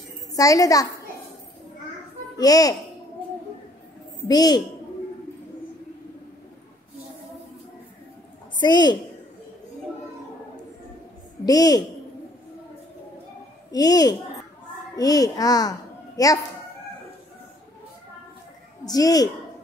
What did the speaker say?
శైలుదా. A B C D E E F G.